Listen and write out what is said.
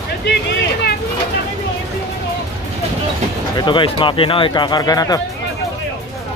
Ito guys, makina, ikakarga na to.